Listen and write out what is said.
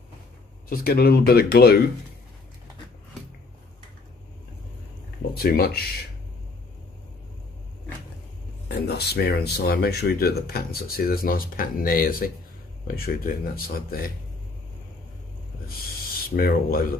Just get a little bit of glue, not too much, and I'll smear inside. Make sure you do the patterns. See, there's a nice pattern there, you see? Make sure you do it on that side there. Just smear it all over the